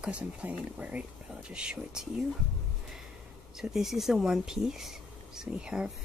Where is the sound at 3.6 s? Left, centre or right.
Centre.